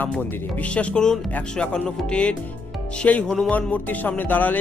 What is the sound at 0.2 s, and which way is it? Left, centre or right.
Speech, left.